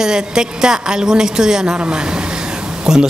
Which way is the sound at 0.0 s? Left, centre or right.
Centre.